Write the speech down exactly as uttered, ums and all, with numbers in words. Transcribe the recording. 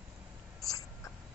(no speech)